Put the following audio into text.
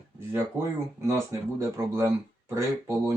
з якою у нас не буде проблем при полоні.